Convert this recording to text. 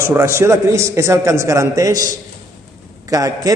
Resurrecció de Crist és el que ens garanteix que aquest